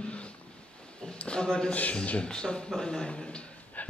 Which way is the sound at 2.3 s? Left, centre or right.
Left.